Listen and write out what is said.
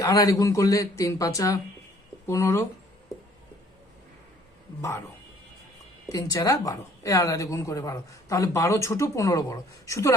আড়াআড়ি গুণ করলে 3 5 15, 12, 3 4 12, এই আড়াআড়ি গুণ করে 12, তাহলে 12 ছোট 15 বড়। সুতরাং।